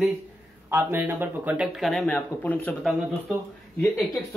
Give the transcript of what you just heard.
Please आप मेरे number पर कांटेक्ट करें, मैं आपको पूर्ण रूप से बताऊंगा। दोस्तों ये एक एक।